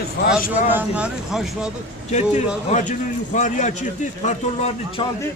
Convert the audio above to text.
Haşlanları haşladık. Gitti hacının yukarıya çıktı, kartonlarını çaldı.